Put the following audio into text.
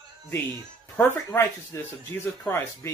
The perfect righteousness of Jesus Christ being